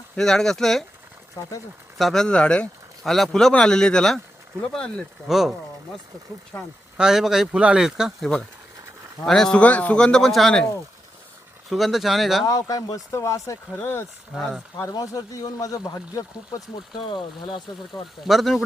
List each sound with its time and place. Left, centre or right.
0.2 s speech: centre
1.4 s speech: left
2.0 s speech: centre
3.0 s speech: centre
5.3 s speech: centre
9.2 s speech: centre
9.6 s speech: centre
11.7 s speech: centre
12.5 s speech: left
13.8 s speech: left
14.3 s speech: centre
15.0 s speech: left
17.0 s speech: left
17.5 s speech: centre